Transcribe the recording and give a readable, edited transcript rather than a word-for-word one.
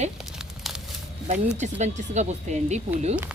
Bunches బంచెస్గా పూస్తాయండి పూలు.